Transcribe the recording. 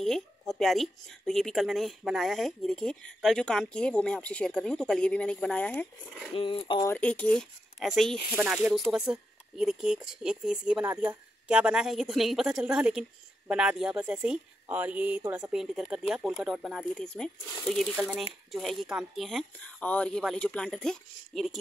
ये बहुत प्यारी, तो ये भी कल मैंने बनाया है। ये देखिए कल जो काम किए वो मैं आपसे शेयर कर रही हूँ। तो कल ये भी मैंने एक बनाया है और एक ये ऐसे ही बना दिया दोस्तों। बस ये देखिए एक फेस ये बना दिया, क्या बना है ये तो नहीं पता चल रहा, लेकिन बना दिया बस ऐसे ही। और ये थोड़ा सा पेंट इधर कर दिया, पोल्का डॉट बना दिए थे इसमें। तो ये भी कल मैंने जो है ये काम किए हैं। और ये वाले जो प्लांटर थे ये देखिए।